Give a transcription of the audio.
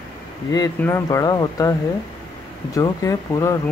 ये इतना बड़ा होता है जो कि पूरा रूम।